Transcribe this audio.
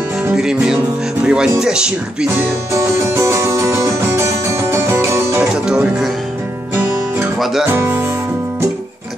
Перемен, приводящих к беде. Это только вода.